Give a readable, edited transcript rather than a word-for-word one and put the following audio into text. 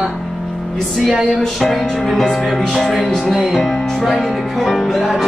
You see, I am a stranger in this very strange land, trying to cope, but I